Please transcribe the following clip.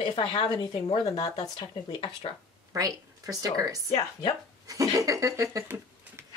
If I have anything more than that, that's technically extra. Right, for stickers. So, yeah, yep.